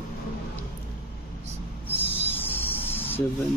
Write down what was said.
7.